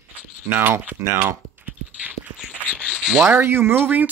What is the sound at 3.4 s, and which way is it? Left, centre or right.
Speech, right.